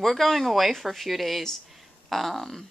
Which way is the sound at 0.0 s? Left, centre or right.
Centre.